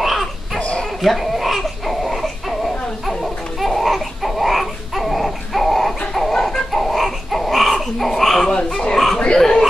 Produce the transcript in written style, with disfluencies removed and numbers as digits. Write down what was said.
Yep. I was too. Really?